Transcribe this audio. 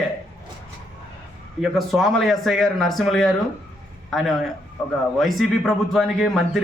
ఈ యొక్క సోమల ఎస్ఐ గారు నరసింహులు గారు, ఆయన ఒక వైసీపీ ప్రభుత్వానికి మంత్రి.